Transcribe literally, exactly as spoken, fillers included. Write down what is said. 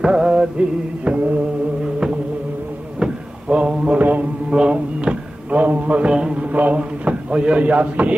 Kadisha. Bom, bom, bom, bom, bom, bom. Oy, oy,.